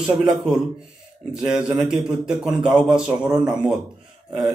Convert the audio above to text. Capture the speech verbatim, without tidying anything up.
সমস্যাবিলাক হ'ল যে যেনেকৈ প্ৰত্যেকখন গাঁও বা চহৰৰ নামত।